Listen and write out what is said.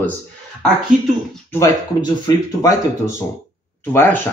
Aqui tu vai, como diz o Fripp, tu vai ter o teu som. Tu vai achar.